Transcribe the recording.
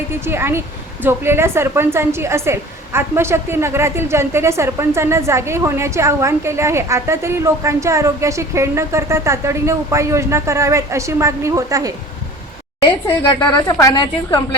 पंचायतीची आणि झोपलेल्या सरपंचांची असेल. आत्मशक्ती नगरातील जनतेने सरपंचांना जागे होण्याचे आवाहन केले आहे. आता तरी लोकांच्या आरोग्याशी खेळ न करता तातडीने उपाययोजना कराव्यात, अशी मागणी होत आहे. हेच हे गटाराच्या पाण्याचीच कंप्लेंट.